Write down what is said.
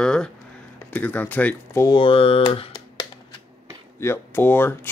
I think it's gonna take four. Yep, four.